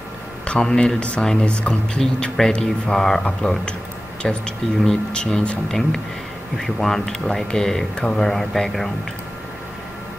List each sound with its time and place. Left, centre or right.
0.5 s speech: centre